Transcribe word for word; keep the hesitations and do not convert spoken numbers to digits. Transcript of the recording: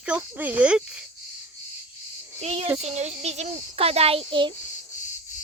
Çok büyük. Görüyorsunuz bizim kadar ev.